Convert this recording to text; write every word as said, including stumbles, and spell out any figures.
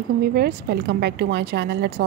Viewers, welcome back to my channel. Let's